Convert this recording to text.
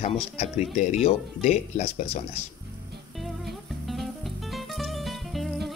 Dejamos a criterio de las personas.